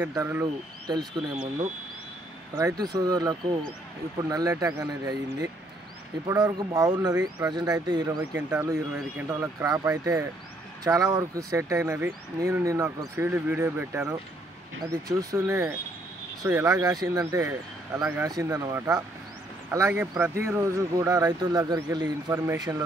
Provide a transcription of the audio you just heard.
ధరలు తెలుసుకునే ముందు రైతు సోదరులకు ఇప్పుడు నల్ల అటాక్ అనేది అయ్యింది. ఇప్పటివరకు బాగున్నవి. ప్రజెంట్ అయితే 20 క్వింటాలు 25 క్వింటాల క్రాప్ అయితే చాలా వరకు సెట్ అయినవి. నేను నిన్న ఒక ఫీల్డ్ వీడియో పెట్టాను, అది చూస్తూనే సో ఎలా కాసిందంటే అలా కాసిందనమాట. అలాగే ప్రతిరోజు కూడా రైతుల దగ్గరికి వెళ్ళి ఇన్ఫర్మేషన్లు.